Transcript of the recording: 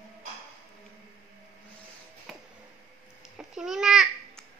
Lihat sini, Nak.